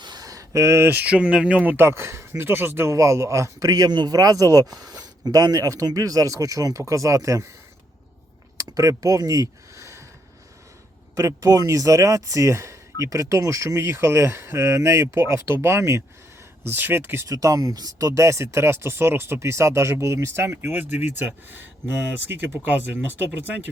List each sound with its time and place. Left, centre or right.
0.2 s a sound: right
0.9 s speech: right
1.1 s speech: centre
1.7 s speech: right
2.9 s speech: right
8.5 s speech: right
9.7 s a sound: right
11.3 s speech: right
16.6 s speech: right
17.2 s speech: right